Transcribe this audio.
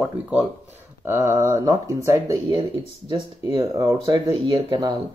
What we call, not inside the ear, it's just outside the ear canal.